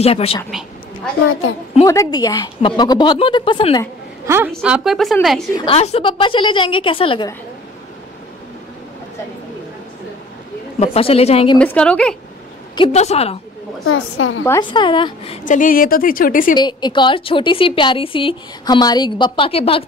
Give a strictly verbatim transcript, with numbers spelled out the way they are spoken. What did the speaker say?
दिया प्रसाद में? मोदक। मोदक दिया है। बप्पा को बहुत मोदक पसंद है। हाँ, आपको ही पसंद है। आज तो बप्पा चले जाएंगे, कैसा लग रहा है? बप्पा चले जाएंगे, मिस करोगे? कितना सारा? बहुत सारा। बहुत सारा। चलिए, ये तो थी छोटी सी एक और छोटी सी प्यारी सी हमारी बप्पा के भक्त।